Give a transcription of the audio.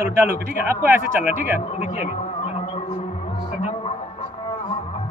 डल होके, ठीक है। आपको ऐसे चलना, ठीक है। तो देखिए अभी।